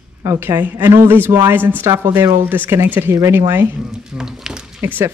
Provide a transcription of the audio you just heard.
Okay, and all these wires and stuff, well, they're all disconnected here anyway, except